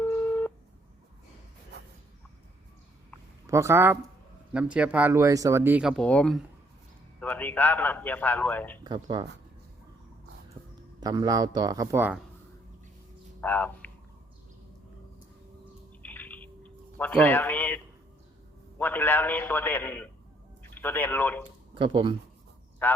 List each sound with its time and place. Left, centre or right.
0.0 s telephone dialing: centre
3.4 s speech: centre
6.0 s a man's voice: centre
8.8 s speech: centre
11.0 s speech: centre
13.4 s a sound: centre
16.0 s drip: centre
18.8 s a man's voice: centre
21.8 s speech: right
22.8 s a man's voice: centre